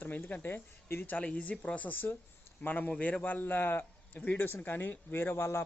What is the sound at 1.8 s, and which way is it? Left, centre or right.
A man's voice, left.